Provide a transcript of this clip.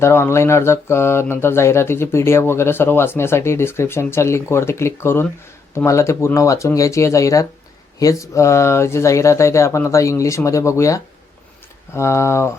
तर ऑनलाईन अर्ज नंतर जाहिरातीची PDF वगैरे सर्व वाचण्यासाठी डिस्क्रिप्शनच्या लिंकवरती क्लिक करून तुम्हाला ते पूर्ण वाचून घ्यायची आहे जाहिरात. हेच जे जाहिरात आहे ते आपण आता इंग्लिशमध्ये बघूया.